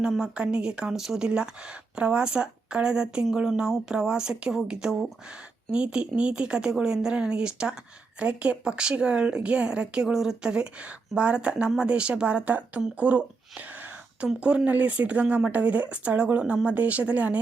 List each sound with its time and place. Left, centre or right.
0.0 s speech: centre
13.0 s a sound: centre
14.3 s speech: centre